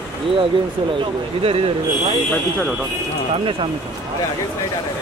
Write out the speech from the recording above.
ये अगेंस्ट से लाइट गई। इधर इधर इधर। मैं पीछे जाता हूँ। सामने सामने।